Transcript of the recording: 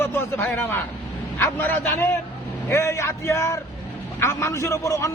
আছে ভাইয়ের আমার। আপনারা জানেন এই আতিয়ার মানুষের ওপর।